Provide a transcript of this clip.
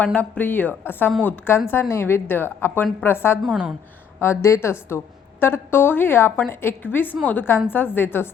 प्रिय असा मोदकांचा नैवेद्य आपण प्रसाद म्हणून देत असतो, तर तोही आपण 21 मोदकांचाच देत असतो.